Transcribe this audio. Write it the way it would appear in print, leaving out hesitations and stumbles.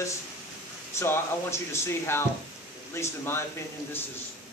So I want you to see how, at least in my opinion, this is